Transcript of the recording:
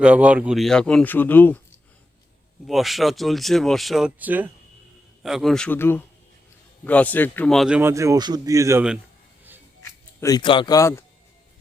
ব্যবহার করি। এখন শুধু বর্ষা চলছে, বর্ষা হচ্ছে, এখন শুধু গাছে একটু মাঝে মাঝে ওষুধ দিয়ে যাবেন। এই কাকা।